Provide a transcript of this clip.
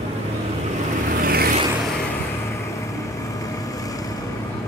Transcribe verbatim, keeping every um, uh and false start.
(no speech)